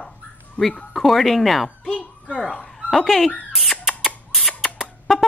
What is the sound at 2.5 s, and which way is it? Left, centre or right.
Dog, left.